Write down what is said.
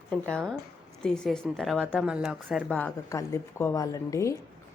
ఇంకా తీసేసిన తర్వాత మళ్ళీ ఒకసారి బాగా కలిపుకోవాలండి.